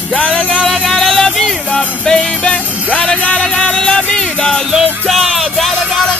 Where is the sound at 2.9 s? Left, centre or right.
Left.